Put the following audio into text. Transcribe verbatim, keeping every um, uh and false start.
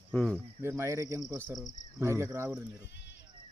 ఉమ్. మీరు మా ఏరియాకి ఎందుకు వస్తారు? మా ఏరియాకి రాకూడదు మీరు.